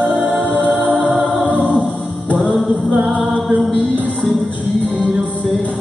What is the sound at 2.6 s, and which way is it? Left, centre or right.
Music, centre.